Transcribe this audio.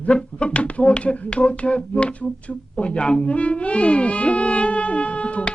โชเชโชเชโยชุบชุบ ก็ยัง โช